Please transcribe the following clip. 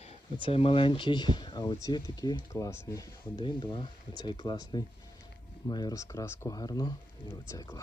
Оцей маленький, а оці такі класні. Один, два, оцей класний. Має розкраску гарну. І оцей класний.